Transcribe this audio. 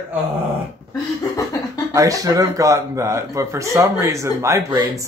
I should have gotten that, but for some reason my brain